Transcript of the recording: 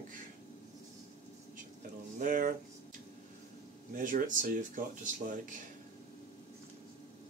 Chuck that on there. Measure it so you've got just like